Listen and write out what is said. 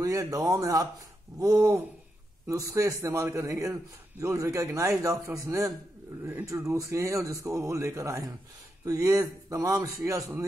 है। दवाओं में आप वो नुस्खे इस्तेमाल करेंगे जो रिकॉग्नाइज डॉक्टर्स ने इंट्रोड्यूस किए हैं और जिसको वो लेकर आए हैं। तो ये तमाम शिया सुन्नी।